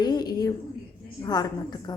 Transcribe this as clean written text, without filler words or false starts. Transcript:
І гарна така.